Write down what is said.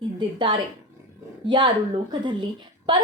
ಎಂದಿದ್ದಾರೆ. ಯಾರು ಲೋಕದಲ್ಲಿ